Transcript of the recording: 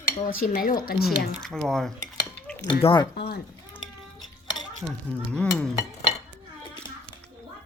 โกชิมไหมลูกกันเชียง อร่อย สุดยอด ป้อน อื้อหือ